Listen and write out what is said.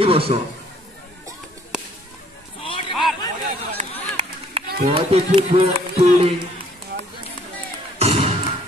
ବର୍ଷ। बहुत अच्छी फील्डिंग।